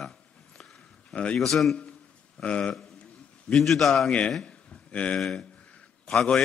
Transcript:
이것은 민주당의 과거에.